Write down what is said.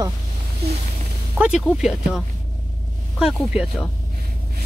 Ko ti je kupio to? Ko je kupio to?